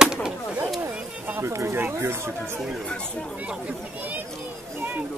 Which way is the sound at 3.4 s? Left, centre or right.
Centre.